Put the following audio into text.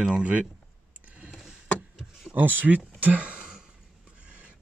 L'enlever. Ensuite,